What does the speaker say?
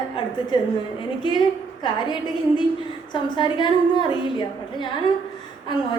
അടുത്ത് ചെന്ന്, എനിക്ക് കാര്യമായിട്ട് ഹിന്ദി സംസാരിക്കാനൊന്നും അറിയില്ല, പക്ഷെ ഞാൻ അങ്ങ്.